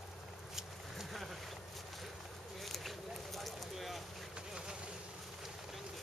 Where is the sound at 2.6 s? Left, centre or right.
Centre.